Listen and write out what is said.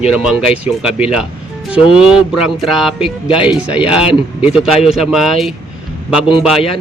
Nyo naman guys yung kabila. Sobrang traffic guys. Ayan. Dito tayo sa may Bagong Bayan.